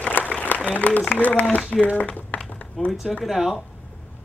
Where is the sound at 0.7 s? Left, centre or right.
Left.